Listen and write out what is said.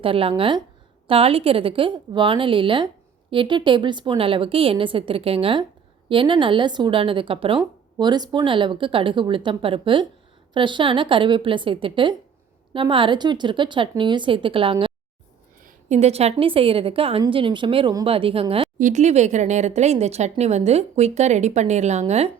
தரலாங்க. தாளிக்கிறதுக்கு வாணலியில் 8 table spoon அளவுக்கு எண்ணெய் சேர்த்துருக்கேங்க. எண்ணெய் நல்லா சூடானதுக்கப்புறம் 1 ஸ்பூன் அளவுக்கு கடுகு உளுத்தம் பருப்பு, ஃப்ரெஷ்ஷான கருவேப்பிலை சேர்த்துட்டு நம்ம அரைச்சி வச்சுருக்க சட்னியும் சேர்த்துக்கலாங்க. இந்த சட்னி செய்கிறதுக்கு 5 நிமிஷமே ரொம்ப அதிகங்க. இட்லி வேகிற நேரத்தில் இந்த சட்னி வந்து குயிக்காக ரெடி பண்ணிடலாங்க.